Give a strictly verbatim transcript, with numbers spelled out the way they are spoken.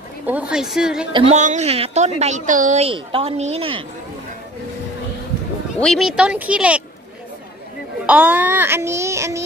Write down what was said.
โอ้ยคอยซื้อเลยมองหาต้นใบเตย ตอนนี้น่ะ อุ้ยมีต้นขี้เหล็ก อ๋อ อันนี้ อันนี้